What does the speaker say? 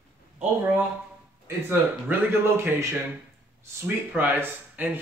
Overall, it's a really good location, sweet price, and